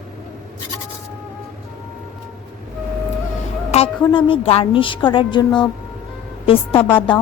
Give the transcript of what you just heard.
এখন আমি গার্নিশ করার জন্য পেস্তা বাদাম।